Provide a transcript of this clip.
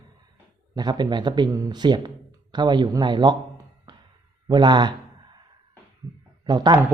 นะครับ เป็นแหวนสปริงเสียบเข้าไปอยู่ข้างในล็อก เวลา เราตั้ง